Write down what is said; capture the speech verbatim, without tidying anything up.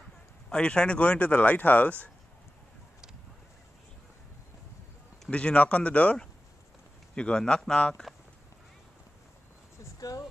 Are you trying to go into the lighthouse? Did you knock on the door? You go knock knock. Just go.